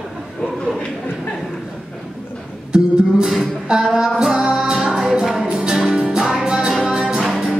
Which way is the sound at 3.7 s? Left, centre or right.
Right.